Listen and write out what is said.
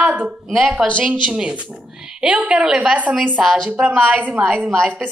Né, com a gente mesmo. Eu quero levar essa mensagem para mais e mais e mais pessoas.